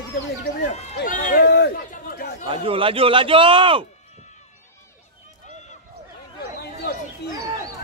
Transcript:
Kita punya. Laju, laju, laju.